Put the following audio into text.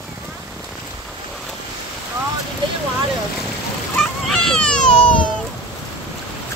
Oh, the water.